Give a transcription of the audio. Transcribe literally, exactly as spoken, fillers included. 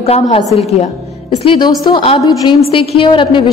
मुकाम हासिल किया। इसलिए दोस्तों, आप भी ड्रीम्स देखिए और अपने।